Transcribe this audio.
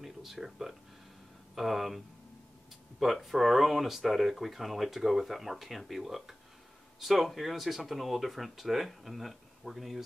Needles here, but for our own aesthetic, we kind of like to go with that more campy look. So you're going to see something a little different today, and that we're going to use